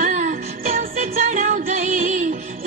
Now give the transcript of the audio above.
Deusi चढाउँदै।